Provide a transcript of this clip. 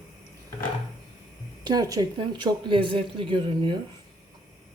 Gerçekten çok lezzetli görünüyor.